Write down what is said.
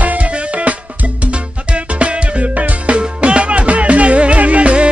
Yeah.